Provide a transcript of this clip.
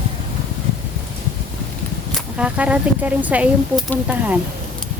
Makakarating ka rin sa iyong pupuntahan.